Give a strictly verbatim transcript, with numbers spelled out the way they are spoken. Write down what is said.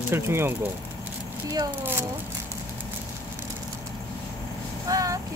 제일 중요한 거. 귀여워. 와.